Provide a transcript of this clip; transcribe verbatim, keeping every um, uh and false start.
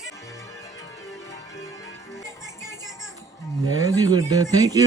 Very good, thank you.